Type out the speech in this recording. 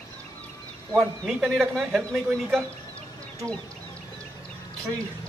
1, नी पे नहीं रखना है, हेल्प नहीं कोई नी का। 2 3।